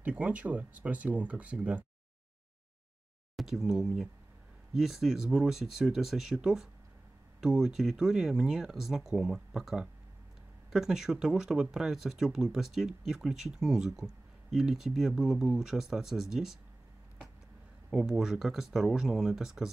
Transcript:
«Ты кончила?» – спросил он, как всегда. Кивнул мне. «Если сбросить все это со счетов, то территория мне знакома пока. Как насчет того, чтобы отправиться в теплую постель и включить музыку? Или тебе было бы лучше остаться здесь?» О боже, как осторожно он это сказал.